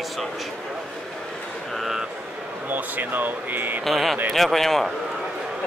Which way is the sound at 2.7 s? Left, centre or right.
Right.